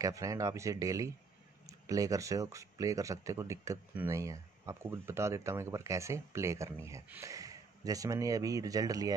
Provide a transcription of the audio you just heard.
है फ्रेंड, आप इसे डेली प्ले कर सकते हो, कोई दिक्कत नहीं है। आपको बता देता हूँ एक बार कैसे प्ले करनी है। जैसे मैंने अभी रिजल्ट लिया।